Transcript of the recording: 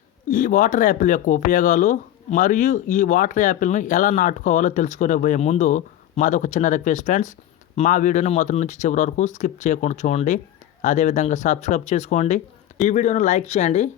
ఈ water Apple యొక్క ఉపయోగాలు మరియు ఈ వాటర్ యాపిల్ను ఎలా నాటుకోవాలో తెలుసుకునే పోయే ముందు మాదొక చిన్న రిక్వెస్ట్ ఫ్రెండ్స్, మా వీడియోను మొదటి నుంచి చివరి వరకు స్కిప్ చేయకుండా చూడండి. అదేవిధంగా సబ్స్క్రైబ్ చేసుకోండి, ఈ వీడియోను లైక్ చేయండి.